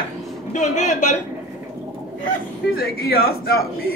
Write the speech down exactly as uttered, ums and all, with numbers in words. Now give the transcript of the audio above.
You doing good, buddy. He said, can y'all stop me?